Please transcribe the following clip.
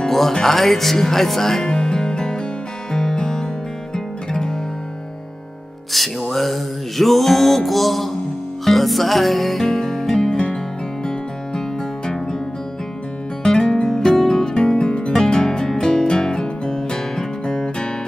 果爱情还在，请问如果何在？